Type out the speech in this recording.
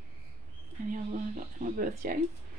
And the other one I got for my birthday.